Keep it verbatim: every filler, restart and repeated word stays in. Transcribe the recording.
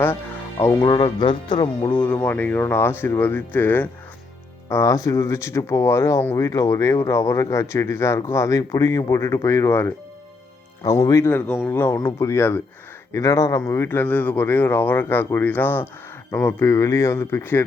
அவங்களோட தரித்திரம் முழுவதுமாக நீங்கணும்னு ஆசீர்வதித்து ஆசீர்வதிச்சுட்டு போவார். அவங்க வீட்டில் ஒரே ஒரு அவரைக்காய் செடி தான் இருக்கும். அதையும் பிடுங்கி போட்டுட்டு போயிடுவார். அவங்க வீட்டில் இருக்கவங்களுக்குலாம் ஒன்றும் புரியாது. என்னடா நம்ம வீட்டிலேருந்து இது ஒரே ஒரு அவரைக்காய் கொடி தான், நம்ம இப்போ வெளியே வந்து பிச்சை.